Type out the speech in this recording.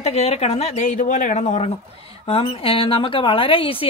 കയറി കിടന്ന് ദേ ഇതുപോലെ കിടന്ന് ഉറങ്ങും. അപ്പം നമുക്ക് വളരെ ഈസി.